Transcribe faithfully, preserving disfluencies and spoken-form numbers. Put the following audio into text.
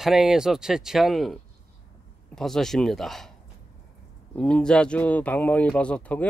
산행에서 채취한 버섯입니다. 민자주 방망이 버섯하고요.